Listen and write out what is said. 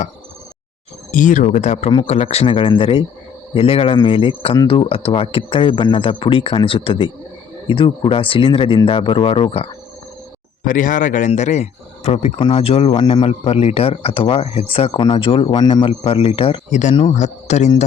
ಈ ರೋಗದ ಪ್ರಮುಖ ಲಕ್ಷಣಗಳೆಂದರೆ ಎಲೆಗಳ ಮೇಲೆ ಕಂದು ಅಥವಾ ಕಿತ್ತಳೆ ಬಣ್ಣದ ಪುಡಿ ಕಾಣಿಸುತ್ತದೆ. ಇದು ಕೂಡ ಶಿಲೀಂಧ್ರದಿಂದ ಬರುವ ರೋಗ. ಪರಿಹಾರಗಳೆಂದರೆ Propiconazole 1 ml per litre ಅಥವಾ Hexaconazole 1 ml per litre. ಇದನ್ನು 10ರಿಂದ